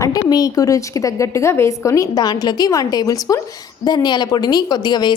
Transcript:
అంటే మీకు రుచికి తగ్గట్టుగా వేసుకొని దాంట్లోకి 1 టేబుల్ స్పూన్ ధనియాల పొడిని కొద్దిగా.